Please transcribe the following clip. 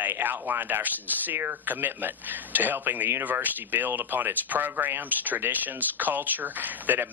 Outlined our sincere commitment to helping the university build upon its programs, traditions, culture that have